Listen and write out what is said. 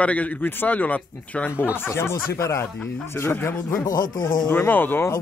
Pare che il guinzaglio ce l'ha in borsa. Siamo separati, abbiamo due moto. Due moto?